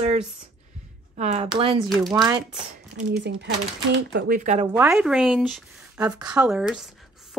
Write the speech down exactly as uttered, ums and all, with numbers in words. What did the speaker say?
Uh, blends you want. I'm using Petal Pink, but we've got a wide range of colors.